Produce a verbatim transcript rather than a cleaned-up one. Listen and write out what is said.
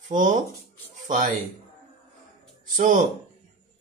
four, five. So.